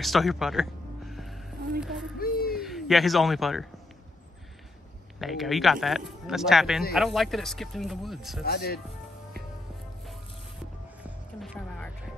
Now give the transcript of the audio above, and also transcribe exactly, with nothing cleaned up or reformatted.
Stole your putter. Only putter? Yeah, his only putter. There you go. You got that. Let's tap in. I don't like that it skipped into the woods. That's... I did. I'm gonna try my archer.